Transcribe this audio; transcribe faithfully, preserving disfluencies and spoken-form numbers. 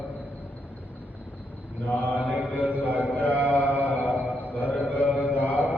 نانک ساچا سرب دا۔